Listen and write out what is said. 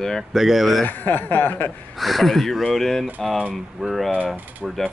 There. That guy over there. The car that you rode in, we're definitely.